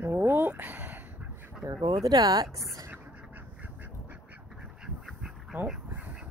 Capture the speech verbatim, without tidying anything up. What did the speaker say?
Oh, there go the ducks. Oh.